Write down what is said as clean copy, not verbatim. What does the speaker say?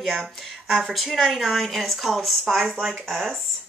Yeah, for $2.99, and it's called Spies Like Us.